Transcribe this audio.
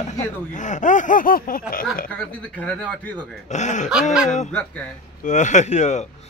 Piye to iki? Gak ngerti negarane awake to kae. Darurat kae. Wah, iya.